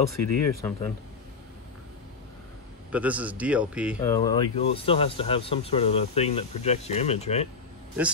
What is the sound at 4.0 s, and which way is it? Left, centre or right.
Speech, centre.